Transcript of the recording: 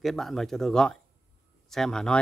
Kết bạn vào cho tôi gọi xem hẳn hoi.